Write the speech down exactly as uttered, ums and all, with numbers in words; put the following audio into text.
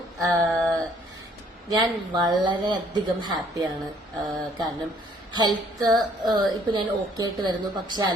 ആഹ് ഞാൻ വളരെയധികം ഹാപ്പിയാണ്. കാരണം ഹെൽത്ത് ഇപ്പൊ ഞാൻ ഓക്കെ ആയിട്ട് വരുന്നു. പക്ഷെ.